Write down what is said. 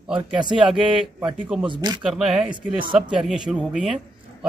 और कैसे आगे पार्टी को मजबूत करना है, इसके लिए सब तैयारियां शुरू हो गई हैं। और।